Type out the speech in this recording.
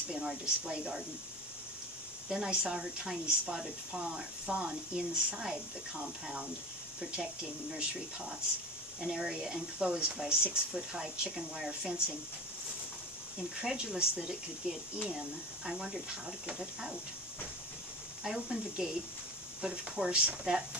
Been our display garden. Then I saw her tiny spotted fawn inside the compound, protecting nursery pots, an area enclosed by 6-foot-high chicken wire fencing. Incredulous that it could get in, I wondered how to get it out. I opened the gate, but of course that